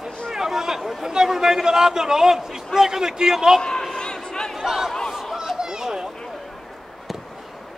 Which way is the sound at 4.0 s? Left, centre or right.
Left.